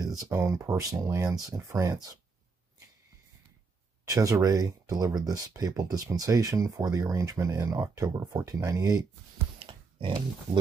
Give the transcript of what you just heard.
His own personal lands in France. Cesare delivered this papal dispensation for the arrangement in October 1498, and